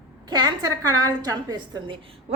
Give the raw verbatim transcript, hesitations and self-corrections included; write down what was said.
Cancer కణాలు చంపేస్తుంది.